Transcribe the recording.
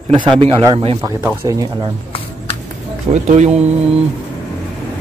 Sinasabing alarm. Ayun, pakita ko sa inyo yung alarm. So ito yung